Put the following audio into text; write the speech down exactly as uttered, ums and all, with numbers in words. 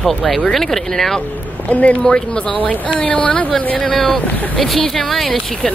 Chipotle. We were gonna go to In-N-Out, and then Morgan was all like, oh, I don't wanna go to In-N-Out. I changed my mind, and she couldn't.